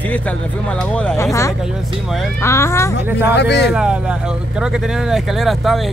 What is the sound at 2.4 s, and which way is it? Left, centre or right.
Speech, centre.